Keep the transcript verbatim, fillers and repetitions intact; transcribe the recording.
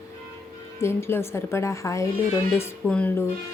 దీంట్లో సరిపడా ఆయిల్ రెండు స్పూన్లు.